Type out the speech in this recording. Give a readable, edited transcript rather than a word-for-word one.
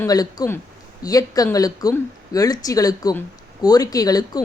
இயக்கங்களுக்கும் எழுச்சிகளுக்கும் கோரிக்கைகளுக்கும்.